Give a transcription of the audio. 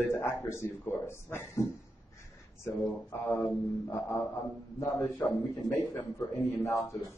To accuracy, of course. So I'm not really sure. I mean, we can make them for any amount of